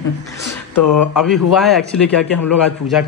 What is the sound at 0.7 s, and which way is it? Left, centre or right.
Speech, left.